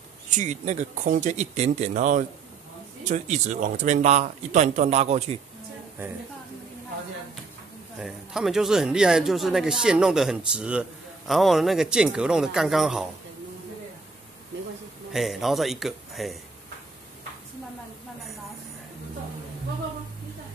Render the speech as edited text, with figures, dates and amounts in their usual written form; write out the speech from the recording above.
距那个空间一点点，然后就一直往这边拉，一段一段拉过去，哎，哎，他们就是很厉害，就是那个线弄得很直，然后那个间隔弄得刚刚好，没关系。嘿，然后再一个，嘿。是慢慢慢慢拉。